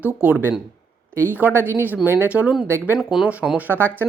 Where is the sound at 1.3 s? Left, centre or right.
Right.